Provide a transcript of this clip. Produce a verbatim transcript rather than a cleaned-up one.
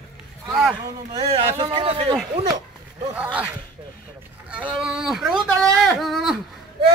Ah, no, no, no, eh, a su esquina, señor. Uno, dos. Ah, no, no, no. ¡Pregúntale! No, no, no.